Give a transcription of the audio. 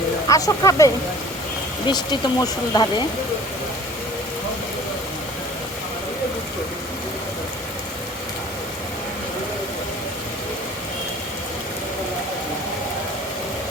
আসো খাবে। বৃষ্টি তো মুষলধারে।